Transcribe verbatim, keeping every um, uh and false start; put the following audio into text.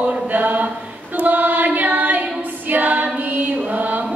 Кланяюсь я милому.